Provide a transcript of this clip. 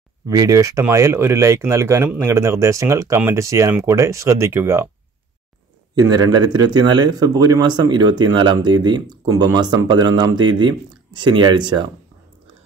Video ഇഷ്ടമായാൽ ഒരു like നൽകാനും നിങ്ങളുടെ നിർദ്ദേശങ്ങൾ കമൻറ്റ് ചെയ്യാനും കൂടെ ശ്രദ്ധിക്കുക. ഇന്ന് 2024 ഫെബ്രുവരി മാസം 24-ാം തീയതി, കുംഭമാസം 11-ാം തീയതി, ശനിയാഴ്ച.